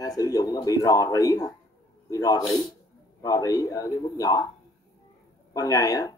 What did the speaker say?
Sử dụng nó bị rò rỉ thôi, bị rò rỉ ở cái mức nhỏ. Ban ngày á.